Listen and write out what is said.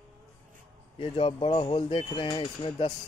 ये जो आप बड़ा होल देख रहे हैं इसमें 10